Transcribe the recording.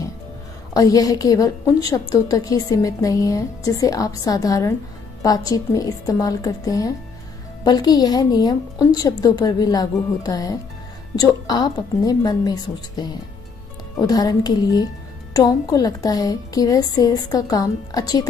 और यह केवल उन शब्दों तक ही सीमित नहीं है जिसे आप साधारण बातचीत में इस्तेमाल करते हैं, बल्कि यह नियम उन शब्दों पर भी लागू होता है जो आप अपने मन में सोचते हैं। उदाहरण के लिए, टॉम को लगता है कि वह सेल्स का काम अच्छी